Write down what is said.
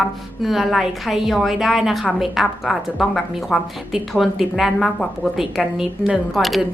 เหงื่อไหลไคลย้อยได้นะคะ เมคอัพก็อาจจะต้องแบบมีความติดทนติดแน่นมากกว่าปกติกันนิดนึง ก่อนอื่น